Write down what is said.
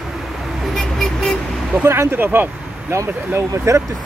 بكون عندك افاق. لو ما شربت.